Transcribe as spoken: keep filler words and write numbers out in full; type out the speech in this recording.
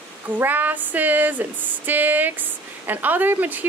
Grasses and sticks and other materials.